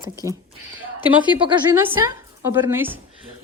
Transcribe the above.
Такі. Тимофій, покажи нася. Обернись.